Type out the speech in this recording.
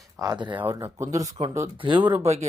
ಆದರೆ ಅವ್ರನ್ನ ಕುಂದಿರಿಸ್ಕೊಂಡು ದೇವರ ಬಗ್ಗೆ.